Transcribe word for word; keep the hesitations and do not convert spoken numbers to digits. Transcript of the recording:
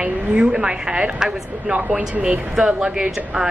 I knew in my head I was not going to make the luggage uh,